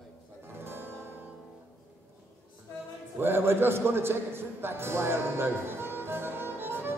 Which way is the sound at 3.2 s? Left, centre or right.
Right.